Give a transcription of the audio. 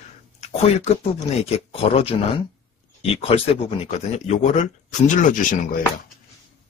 코일 끝부분에 이렇게 걸어주는 이 걸쇠 부분이 있거든요. 요거를 분질러 주시는 거예요.